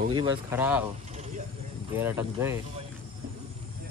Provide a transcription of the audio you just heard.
हो गई बस खराब, गियर अटक गए।